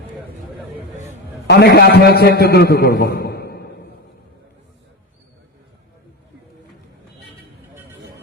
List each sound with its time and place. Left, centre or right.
1.5 s a man's voice: left